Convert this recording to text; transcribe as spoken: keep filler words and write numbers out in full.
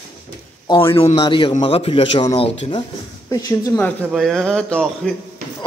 Aynonları yığmağa pilləkənin altına və ikinci mərtəbəyə daxil.